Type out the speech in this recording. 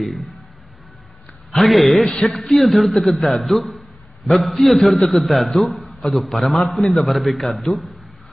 ಹಾಗೆ ಶಕ್ತಿ ಅಂತ ಹೇಳ್ತಕ್ಕಂಥದ್ದು, ಭಕ್ತಿ ಅಂತ ಹೇಳ್ತಕ್ಕಂಥದ್ದು ಅದು ಪರಮಾತ್ಮನಿಂದ ಬರಬೇಕಾದ್ದು.